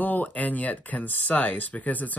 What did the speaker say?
And yet concise, because it's